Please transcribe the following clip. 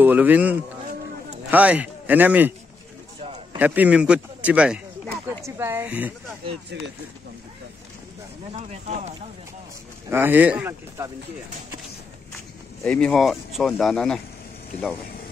Lovin. Hi, enemy. Happy Mimkut chibai. Mimkut chibai. Ahi. Eimi ho chon dan ana kilou.